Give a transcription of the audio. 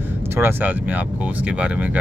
थोड़ा सा आज मैं आपको उसके बारे में।